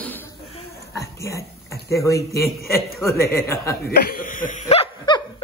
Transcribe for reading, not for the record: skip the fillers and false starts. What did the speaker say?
Até 80 é tolerável.